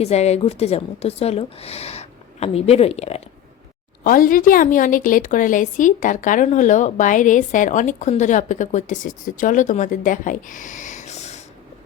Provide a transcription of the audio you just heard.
জায়গায় ঘুরতে যাবো। তো চলো আমি বেরোই এবার। অলরেডি আমি অনেক লেট করে লাইছি, তার কারণ হলো বাইরে স্যার অনেকক্ষণ ধরে অপেক্ষা করতেছে। তো চলো তোমাদের দেখাই।